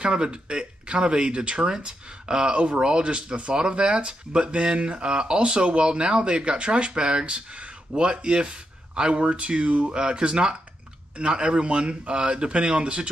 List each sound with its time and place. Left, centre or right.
0.0 s speech: right
1.7 s speech: right
4.9 s speech: right
7.3 s speech: right